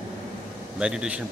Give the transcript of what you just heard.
Meditation.